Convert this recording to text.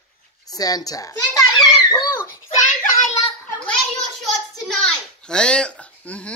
Santa. Santa, I want a pool. Santa, I love. Wear your shorts tonight. Hey.